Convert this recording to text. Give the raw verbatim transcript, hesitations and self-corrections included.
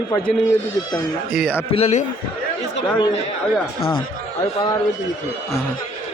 పద్దెనిమిది వేలు చెప్తాను. ఇవి ఆ పిల్లలు? అవే. ఆ. అవి పదహారు వేలు చెప్తాను. ఆహా.